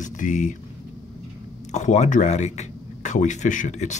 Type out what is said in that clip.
The quadratic coefficient. It's